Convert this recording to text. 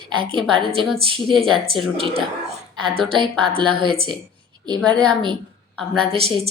একেবারে যেন ছিঁড়ে যাচ্ছে রুটিটা, এতটাই পাতলা হয়েছে। এবারে আমি আপনাদের সেই।